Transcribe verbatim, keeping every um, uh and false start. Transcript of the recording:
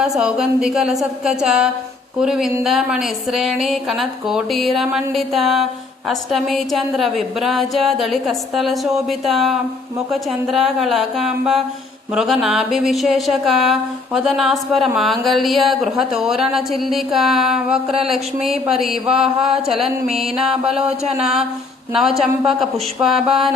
సౌగంధికలసత్కచ కురువిందమణిశ్రేణి కనత్కోటీరమండిత అష్టమీ చంద్ర విభ్రాజ దళికస్థల శోభిత ముఖచంద్రకళాకాంబ మృగనాభి విశేషక వదనాస్పర మాంగళ్య గృహతోరణ చిల్లిక వక్రలక్ష్మీ పరివాహ చలన్మీనా బలోచన నవచంపక పుష్పాభ.